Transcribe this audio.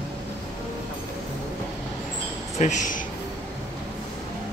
Fish.